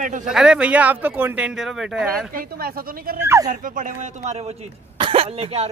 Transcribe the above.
अरे भैया आप तो कंटेंट दे रहे हो, बैठो यार। कहीं तुम ऐसा तो नहीं कर रहे कि घर पे पड़े हुए हैं तुम्हारे वो चीज और लेके आ रहे हो?